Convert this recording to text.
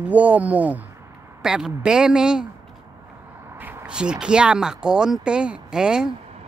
Uomo per bene, si chiama Conte, eh?